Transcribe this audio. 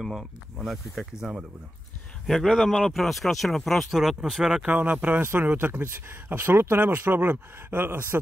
Onakvi kakvi znamo da budemo. Ja gledam malo prema skraćenom prostoru, atmosfera kao na prvenstvenoj utakmici. Apsolutno nemaš problem sa